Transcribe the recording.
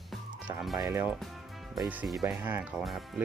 3 ใบแล้วใบ4ใบ5เขานะครับ